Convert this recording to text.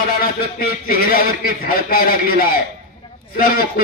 समाधानाचं ते चेहऱ्यावरती झळकाय लागलेलं आहे. सर्व.